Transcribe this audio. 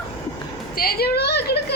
ചേച്ചി ഇവിടെ.